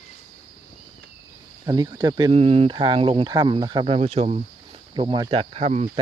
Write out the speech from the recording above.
อันนี้ก็จะเป็นทางลงถ้ำนะครับท่านผู้ชม ลงมาจากถ้ำ